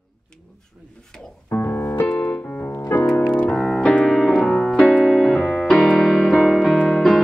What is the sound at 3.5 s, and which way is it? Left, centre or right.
Keyboard, centre.